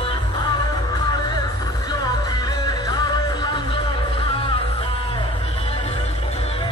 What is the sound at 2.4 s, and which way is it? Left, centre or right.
Music, centre.